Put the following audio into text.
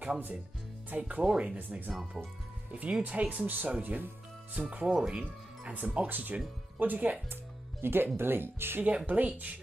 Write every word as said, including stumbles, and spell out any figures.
Comes in. Take chlorine as an example. If you take some sodium, some chlorine, and some oxygen, what do you get? You get bleach. You get bleach.